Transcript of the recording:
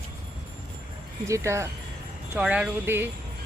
যেটা চড়া রোদে।